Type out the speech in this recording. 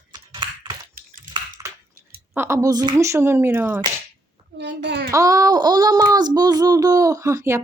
Aa, bozulmuş Onur Miraç. Neden? Aa, olamaz, bozuldu. Hah, yap.